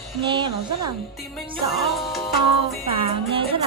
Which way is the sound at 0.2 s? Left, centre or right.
Centre.